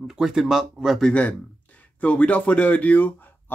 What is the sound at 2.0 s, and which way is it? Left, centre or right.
Speech, left.